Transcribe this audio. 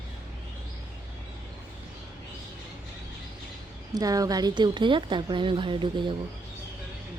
দাঁড়াও, গাড়িতে উঠে যাক, তারপরে আমি ঘরে ঢুকে যাব।